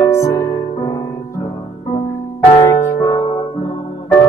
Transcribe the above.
سه و چهار و یک و دو.